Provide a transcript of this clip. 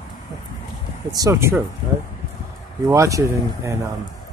It's so true, right? You watch it and